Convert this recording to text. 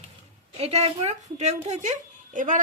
এটা এরপরে ফুটে উঠেছে। এবার।